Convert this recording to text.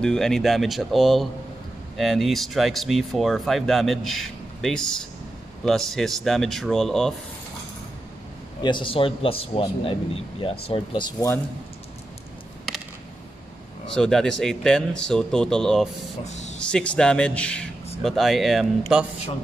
Do any damage at all. And he strikes me for 5 damage base plus his damage roll off. He has a sword plus 1, I believe. Yeah, sword plus 1. So that is a 10, so total of 6 damage, but I am tough.